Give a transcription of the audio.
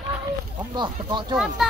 កុំដោះតកចូល។